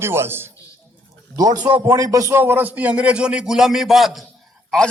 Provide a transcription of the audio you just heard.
દિવસ. 150, 175 વર્ષની અંગ્રેજોની ગુલામી બાદ.